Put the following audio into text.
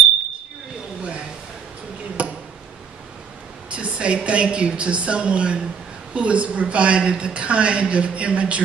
Material way, forgive me, to say thank you to someone who has provided the kind of imagery.